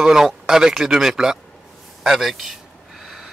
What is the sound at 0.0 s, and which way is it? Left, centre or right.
A man's voice, centre.